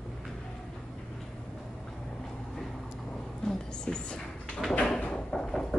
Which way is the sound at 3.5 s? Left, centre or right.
Centre.